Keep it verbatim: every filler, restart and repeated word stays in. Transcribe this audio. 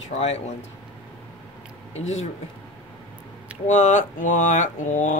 Try it one time. And just what, what, what.